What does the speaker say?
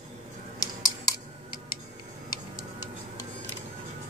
(no speech)